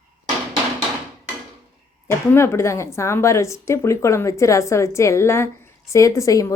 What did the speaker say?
எப்பவுமே அப்படி தாங்க. சாம்பார் வச்சுட்டு புளிக்குழம்பு வச்சு ரசம் வச்சு எல்லாம் சேர்த்து செய்யும்போது.